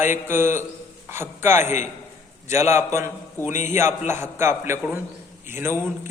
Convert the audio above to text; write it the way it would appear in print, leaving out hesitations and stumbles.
एक हक्क आहे, ज्याला आपण कोणीही आपला हक्क आपल्याकडून हिनवून.